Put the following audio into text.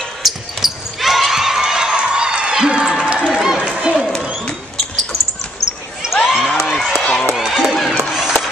Nice follow.